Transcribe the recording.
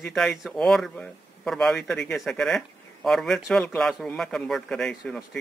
Digitise और प्रभावी तरीके से करें और वर्चुअल क्लासरूम में कन्वर्ट करें इस यूनिवर्सिटी।